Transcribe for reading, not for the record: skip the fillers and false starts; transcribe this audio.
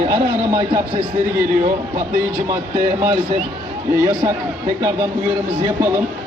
Ara ara maytap sesleri geliyor. Patlayıcı madde maalesef yasak. Tekrardan uyarımızı yapalım.